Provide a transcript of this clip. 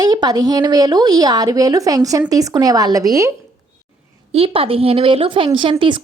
ఈ 15,000, ఈ 6,000 పెన్షన్ తీసుకునే వాళ్ళవి. ఈ 15,000 పెన్షన్.